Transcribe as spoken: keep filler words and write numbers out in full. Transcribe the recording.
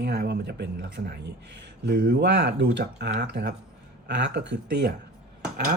ง่ายๆว่ามันจะเป็นลักษณะอย่างนี้ หรือว่าดูจาก arch นะครับ arch ก็คือเตี้ย arch.